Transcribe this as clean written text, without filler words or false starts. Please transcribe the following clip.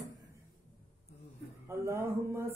اللهم۔